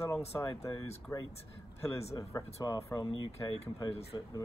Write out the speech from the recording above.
Alongside those great pillars of repertoire from UK composers that